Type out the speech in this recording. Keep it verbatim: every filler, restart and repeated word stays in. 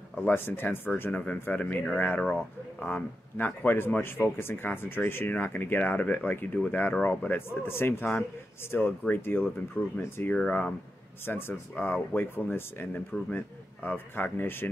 A less intense version of amphetamine or Adderall. Um, not quite as much focus and concentration. You're not gonna get out of it like you do with Adderall, but it's at the same time still a great deal of improvement to your um, sense of uh, wakefulness and improvement of cognition.